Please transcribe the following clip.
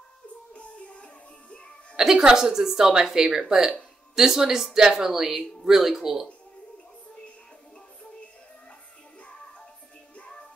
I think Crossroads is still my favorite, but this one is definitely really cool.